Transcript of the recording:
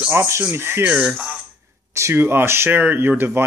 Option here to share your device.